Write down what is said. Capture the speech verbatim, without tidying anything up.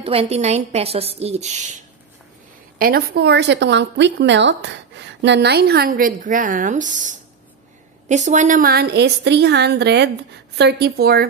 twenty-nine pesos each. And of course, ito nga quick melt na nine hundred grams. This one naman is three hundred thirty-four.